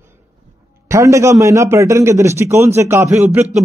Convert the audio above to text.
ठंड का महीना पर्यटन के दृष्टिकोण से काफी उपयुक्त।